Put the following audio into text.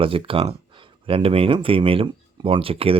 ചിക്കാണ്. രണ്ട് മെയിലും ഫീമെയിലും bone check ചെയ്ത്.